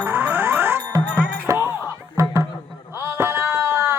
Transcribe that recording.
கோவலா.